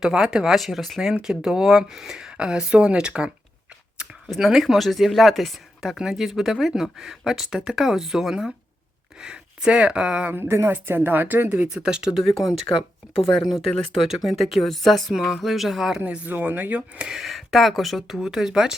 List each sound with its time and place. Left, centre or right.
0.0 s speech: centre
0.5 s speech: centre
0.9 s speech: centre
4.4 s speech: centre; by 10.3 s right
10.3 s speech: right
11.7 s speech: centre
12.2 s speech: centre
13.7 s speech: centre
14.1 s speech: centre
15.1 s speech: centre
15.4 s speech: centre
16.0 s speech: right
17.1 s speech: centre
18.2 s speech: centre